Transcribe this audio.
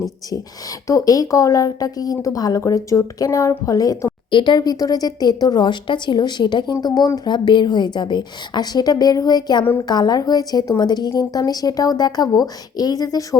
নিচ্ছি। তো এই করলাটাকে কিন্তু ভালো করে চটকে নেওয়ার ফলে এটার ভিতরে যে তেতো রসটা ছিল সেটা কিন্তু বন্ধুরা বের হয়ে যাবে। আর সেটা বের হয়ে কেমন কালার হয়েছে তোমাদেরকে কিন্তু আমি সেটাও দেখাবো। এই যে যে।